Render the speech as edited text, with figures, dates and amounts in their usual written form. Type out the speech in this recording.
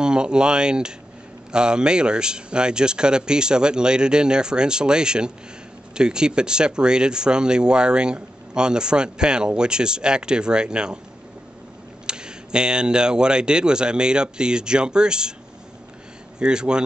Lined mailers. I just cut a piece of it and laid it in there for insulation to keep it separated from the wiring on the front panel, which is active right now. And what I did was I made up these jumpers. Here's one.